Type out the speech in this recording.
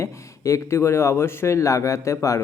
একটি করে অবশ্যই লাগাতে পারো।